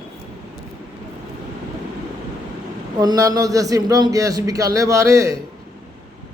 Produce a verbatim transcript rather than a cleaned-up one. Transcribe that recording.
অন্যান্য যে symptom, gas বিকালে বাড়ে।